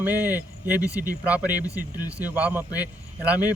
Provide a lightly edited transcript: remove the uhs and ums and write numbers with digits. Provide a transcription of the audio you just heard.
ABCD, proper ABC drills, warm up எல்லாமே.